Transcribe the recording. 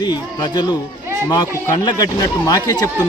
ప్రజలు మాకు కండ్ల కట్టినట్టు మాకే చెప్తున్నారు.